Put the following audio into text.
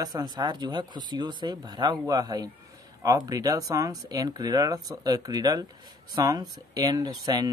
संसार जो है खुशियों से भरा हुआ है। Of bridal songs and cradle songs and।